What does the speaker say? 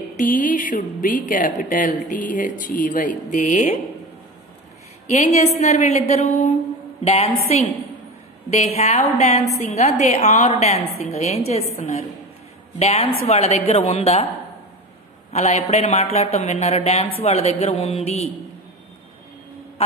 T should be capital, THEY, they. ఏం చేస్తున్నారు వీళ్ళిద్దరూ? Dancing. They have dancing, they are dancing? ఏం చేస్తున్నారు? డ్యాన్స్ వాళ్ళ దగ్గర ఉందా? అలా ఎప్పుడైనా మాట్లాడటం విన్నారా? డ్యాన్స్ వాళ్ళ దగ్గర ఉంది.